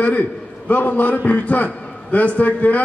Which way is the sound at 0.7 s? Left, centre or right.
Left.